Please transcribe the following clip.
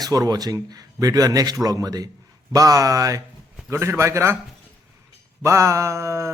For watching. भेटूया next व्लॉगमध्ये. Bye. गटूशेट, bye करा. Bye.